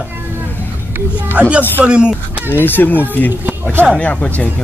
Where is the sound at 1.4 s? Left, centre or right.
Centre.